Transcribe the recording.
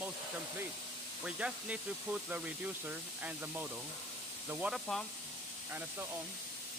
Almost complete. We just need to put the reducer and the motor, the water pump, and so on.